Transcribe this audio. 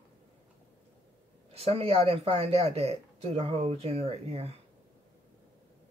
Some of y'all didn't find out that through the whole generation. Yeah.